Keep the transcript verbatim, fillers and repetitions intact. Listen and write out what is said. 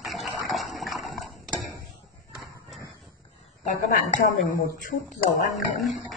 Và các bạn cho mình một chút dầu ăn nữa.